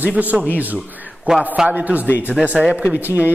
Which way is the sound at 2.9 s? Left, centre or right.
Right.